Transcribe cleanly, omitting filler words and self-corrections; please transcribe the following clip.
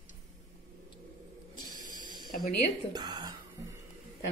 Tá bonito? Tá. Tá.